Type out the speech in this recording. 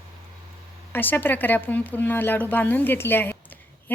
अशा प्रकारे आपण पूर्ण लाडू बांधून घेतले आहे.